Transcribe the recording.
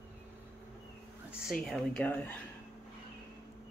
Let's see how we go.